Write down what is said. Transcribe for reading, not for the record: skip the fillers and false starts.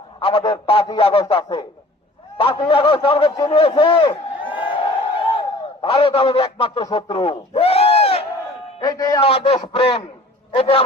আমাদের 5ই আগস্ট আছে, 5ই আগস্ট আমাকে চিনিয়েছে ভারত আমাদের একমাত্র শত্রু। এটাই আমার দেশ প্রেম, এটা।